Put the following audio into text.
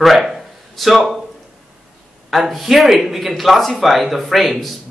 Right. So, and herein we can classify the frames.